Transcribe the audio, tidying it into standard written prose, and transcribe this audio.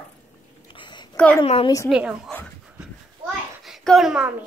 Go to mommy's now. What? Go to mommy.